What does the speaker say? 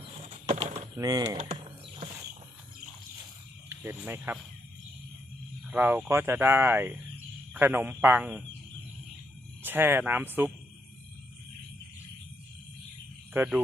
นี่ เห็นไหมครับ เราก็จะได้ขนมปัง แช่น้ำซุป กระดู